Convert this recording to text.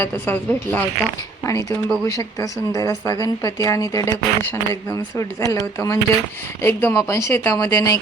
तसाच भेटला होता. आणि तुम्ही बघू शकता सुंदर असा गणपती आणि ते डेकोरेशन एकदम सूट झालं होतं. म्हणजे एकदम आपण शेतामध्ये नाही.